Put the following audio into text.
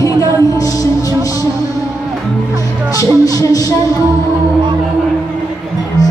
听到一声巨响，阵阵山谷。